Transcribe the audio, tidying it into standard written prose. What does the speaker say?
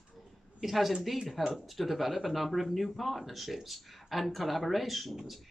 It has indeed helped to develop a number of new partnerships and collaborations.